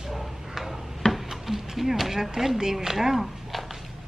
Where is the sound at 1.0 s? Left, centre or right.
Left.